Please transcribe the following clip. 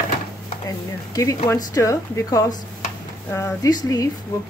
And give it one stir because this leaf will